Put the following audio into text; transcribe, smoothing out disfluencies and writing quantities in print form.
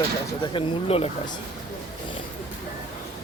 লেখা আছে, দেখেন মূল্য লেখা আছে।